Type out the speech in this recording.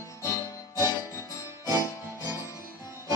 (no speech)